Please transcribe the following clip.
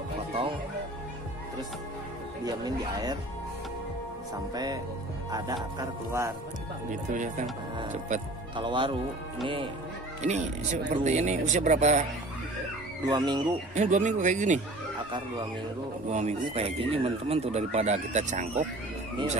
Potong, terus diamin di air sampai ada akar keluar. Gitu ya kan. Nah, cepat. Kalau waru ini seperti ini usia berapa? 2 minggu. Ini 2 minggu kayak gini. Akar 2 minggu. 2 minggu kayak gini teman-teman tuh, daripada kita cangkok. Ini.